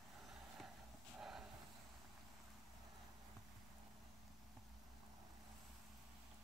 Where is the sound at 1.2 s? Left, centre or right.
Centre.